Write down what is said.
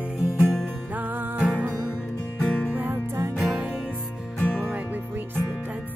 On. Well done, guys. All right, we've reached the dance.